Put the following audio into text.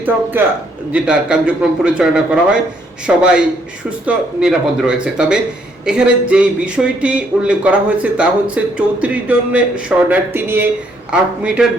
পৃথক যেটা কার্যক্রম পরিচালনা করা হয়, সবাই সুস্থ নিরাপদ রয়েছে। তবে এখানে যেই বিষয়টি উল্লেখ করা হয়েছে তা হচ্ছে 34 জন শরণার্থী নিয়ে 8 মিটার।